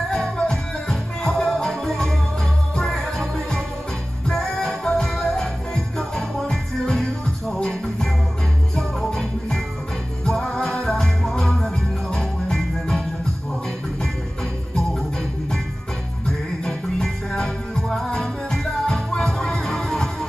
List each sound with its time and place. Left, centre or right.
0.4 s music: centre
6.5 s music: centre
8.7 s music: centre
16.3 s music: centre